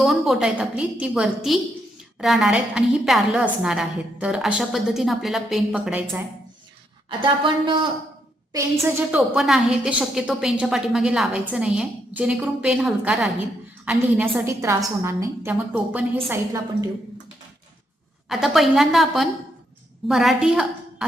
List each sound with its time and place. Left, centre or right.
0.0 s a woman's voice: centre
7.2 s a woman's voice: right
8.8 s a woman's voice: centre
18.3 s a woman's voice: centre